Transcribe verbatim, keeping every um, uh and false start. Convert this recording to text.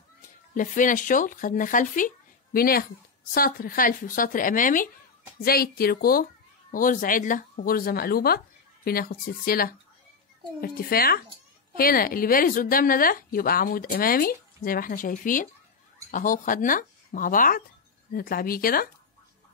لفينا الشغل، خدنا خلفي، بناخد سطر خلفي وسطر امامي زي التريكو، غرزة عدلة وغرزة مقلوبة، بناخد سلسلة ارتفاع. هنا اللي بارز قدامنا ده يبقى عمود امامي زي ما إحنا شايفين اهو. خدنا مع بعض نطلع بيه كده.